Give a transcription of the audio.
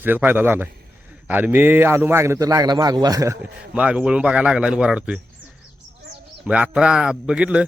फायदा झालाय. आणि मी आलो मागणं तर लागला माग माग वळून बघायला लागला आणि वराडतोय. मग आता बघितलं.